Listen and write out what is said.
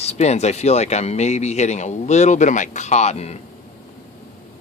Spins, I feel like I'm maybe hitting a little bit of my cotton.